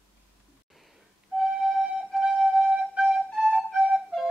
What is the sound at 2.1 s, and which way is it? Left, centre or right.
Music, centre.